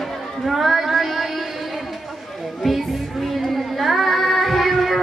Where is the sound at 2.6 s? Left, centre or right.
Centre.